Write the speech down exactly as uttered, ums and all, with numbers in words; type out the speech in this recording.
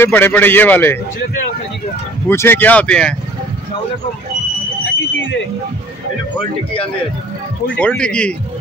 बड़े बड़े ये वाले। पूछे क्या होते हैं? फुल टिक्की। फुल टिक्की।